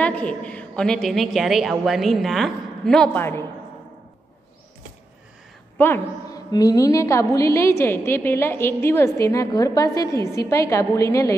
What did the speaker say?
રાખે અને તેને ક્યારેય આવવાની ના ન પાડે. પણ મિનીને કાબુલી લઈ જાય તે પહેલાં એક દિવસ તેના ઘર પાસેથી સિપાઈ કાબુલીને લઈ.